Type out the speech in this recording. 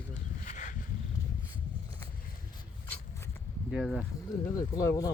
দিয়া যা। খোলা।